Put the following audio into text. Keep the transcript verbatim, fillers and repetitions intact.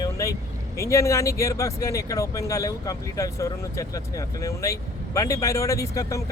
ఉన్నాయి. ఇంజన్ కానీ gear box కానీ ఎక్కడ ఓపెన్ కాలేవు. కంప్లీట్ అవి షోరూమ్ నుంచి ఎట్లా వచ్చినాయి అట్లనే ఉన్నాయి. బండి బై రోడే తీసుకొస్తాం.